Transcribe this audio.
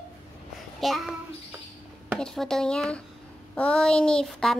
Lihat fotonya. Oh, ini.